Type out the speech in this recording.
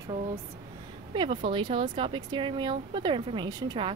Controls. We have a fully telescopic steering wheel with our information track.